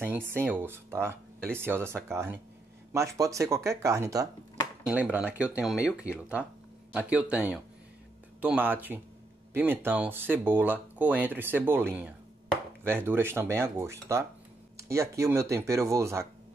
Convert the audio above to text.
Sem osso, tá? Deliciosa essa carne. Mas pode ser qualquer carne, tá? E lembrando, aqui eu tenho meio quilo, tá? Aqui eu tenho tomate, pimentão, cebola, coentro e cebolinha. Verduras também a gosto, tá? E aqui o meu tempero eu vou usar.